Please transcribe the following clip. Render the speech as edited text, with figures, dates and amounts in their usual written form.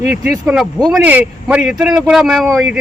ఈ తీసుకున్న భూమిని మరి ఇతరులు కూడా మేము ఇది.